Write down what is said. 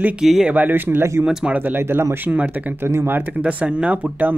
ಇಲ್ಲಿ KEA evaluation ಎಲ್ಲ humans ಮಾಡೋದಲ್ಲ, ಇದೆಲ್ಲ ಮಷಿನ್ ಮಾಡ್ತಕ್ಕಂಥದ್ದು. ನೀವು ಮಾಡ್ತಕ್ಕಂಥ ಸಣ್ಣ ಪುಟ್ಟ.